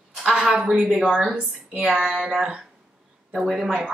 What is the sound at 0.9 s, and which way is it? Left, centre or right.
Speech, centre.